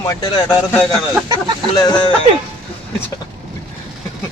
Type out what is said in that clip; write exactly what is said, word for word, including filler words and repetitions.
மண்டையில இடம் இருந்தா காணாது. உள்ள ஏதாவது.